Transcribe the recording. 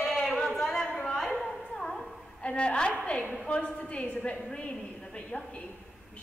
Well done, everyone. Well done. And now I think because today's a bit rainy and a bit yucky, we